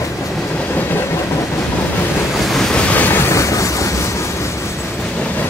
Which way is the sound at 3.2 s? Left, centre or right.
Left.